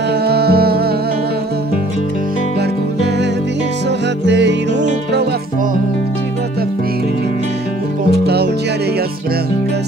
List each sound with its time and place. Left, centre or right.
0.2 s music: right
4.3 s music: right